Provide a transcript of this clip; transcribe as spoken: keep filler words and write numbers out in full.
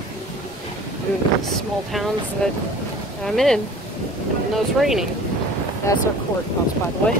In the small towns that I'm in, even though it's raining. That's our courthouse, by the way.